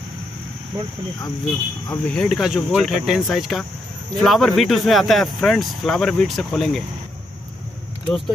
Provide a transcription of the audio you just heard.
अब हेड का जो बोल्ट है 10 साइज का, फ्लावर बीट उसमें आता है friends, flower beat से खोलेंगे। दोस्तों।